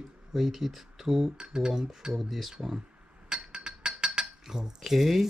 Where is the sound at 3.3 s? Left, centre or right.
Right.